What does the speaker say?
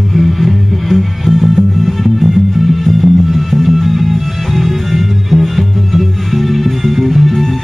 (no speech)